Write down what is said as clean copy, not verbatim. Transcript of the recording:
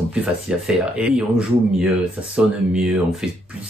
Plus faciles à faire et on joue mieux, ça sonne mieux, on fait plus.